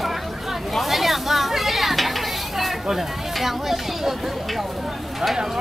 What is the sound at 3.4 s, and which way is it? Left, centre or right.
Speech, centre.